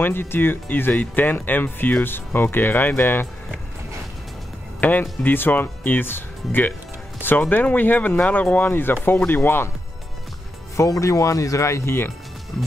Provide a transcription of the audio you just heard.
22 is a 10 amp fuse, okay, right there. And this one is good. So then we have another one, is a 41. 41 is right here.